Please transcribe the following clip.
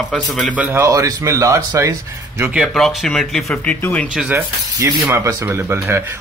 पास available है और इसमें लार्ज साइज जो कि अप्रॉक्सीमेटली 52 इंचेस है, ये भी हमारे पास अवेलेबल है।